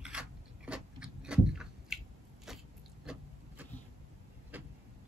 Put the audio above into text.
(no speech)